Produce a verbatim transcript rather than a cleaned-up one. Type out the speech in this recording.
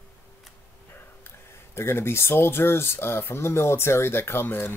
They're gonna be soldiers, uh, from the military that come in.